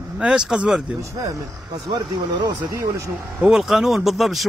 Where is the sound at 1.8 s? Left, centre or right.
Right.